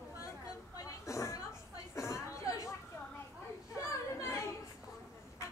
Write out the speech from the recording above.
Welcome. My name's Charlotte. Nice to meet all of you. Charlotte!